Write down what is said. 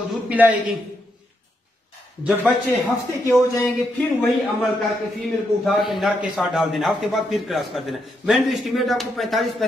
दूध पिलाएगी। जब बच्चे हफ्ते के हो जाएंगे फिर वही अमल करके फीमेल को उठा के नर के साथ डाल देना, हफ्ते बाद फिर क्रॉस कर देना। मैंने तो एस्टिमेट आपको 45।